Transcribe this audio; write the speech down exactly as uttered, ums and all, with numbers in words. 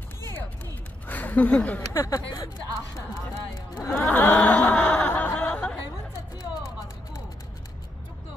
T예요, T. 대문자 아, 알아요. 대문자 T여가지고 조금.